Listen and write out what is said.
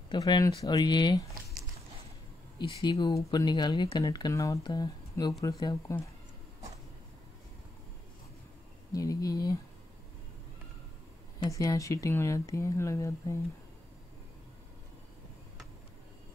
तो फ्रेंड्स, और ये इसी को ऊपर निकाल के कनेक्ट करना होता है गोप्रो से आपको। ये देखिए, ये ऐसे यहाँ शीटिंग हो जाती है, लग जाता है।